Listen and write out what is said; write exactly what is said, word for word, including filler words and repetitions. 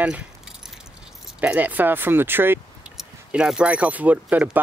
About that far from the tree. You know, break off a bit of bark.